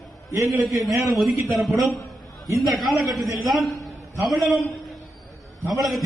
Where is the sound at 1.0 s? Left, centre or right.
Centre.